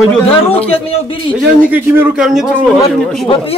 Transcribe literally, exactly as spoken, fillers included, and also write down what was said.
Да руки от меня уберите. Я никакими руками не трогаю. В